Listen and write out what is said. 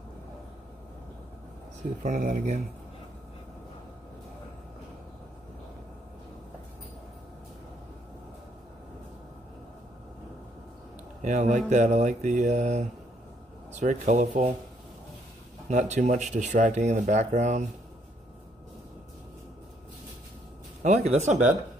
See the front of that again. Yeah, I like that. I like the, it's very colorful. Not too much distracting in the background. I like it. That's not bad.